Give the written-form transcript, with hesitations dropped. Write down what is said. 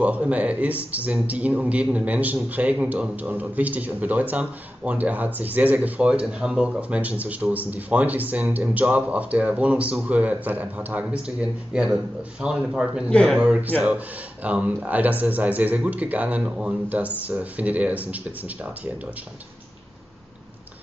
Auch immer er ist, sind die ihn umgebenden Menschen prägend und wichtig und bedeutsam. Und er hat sich sehr, sehr gefreut, in Hamburg auf Menschen zu stoßen, die freundlich sind, im Job, auf der Wohnungssuche. Seit ein paar Tagen bist du hier. You have found an apartment in Hamburg. So, all das sei sehr, sehr gut gegangen und das findet er ist ein Spitzenstart hier in Deutschland.